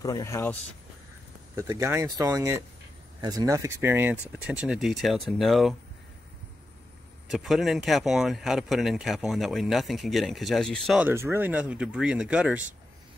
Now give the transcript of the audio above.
Put on your house, that the guy installing it has enough experience, attention to detail to know to put an endcap on, how to put an endcap on, that way nothing can get in. Because as you saw, there's really nothing debris in the gutters.